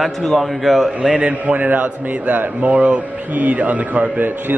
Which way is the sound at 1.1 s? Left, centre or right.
Right.